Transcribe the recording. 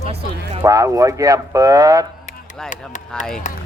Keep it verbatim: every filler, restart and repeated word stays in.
ฝาหัวแย้มเปิด ไล่ทำไทย